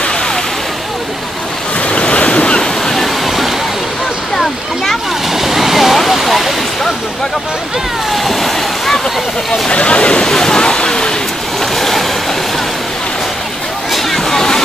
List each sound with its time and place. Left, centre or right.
1.9 s waves: left
2.6 s waterfall: centre
5.3 s waterfall: centre
6.0 s a sound: centre
8.1 s a sound: centre
9.5 s speech: left
10.2 s speech: centre
11.7 s waves: centre
14.3 s a sound: centre